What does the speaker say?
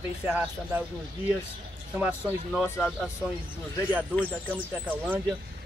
Vem se arrastando há alguns dias. São ações nossas, ações dos vereadores da Câmara de Cacaulândia.